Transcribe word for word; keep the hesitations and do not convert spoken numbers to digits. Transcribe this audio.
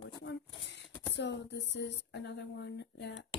Which one. So this is another one that